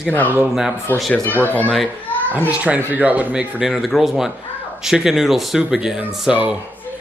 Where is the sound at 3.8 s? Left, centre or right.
Centre.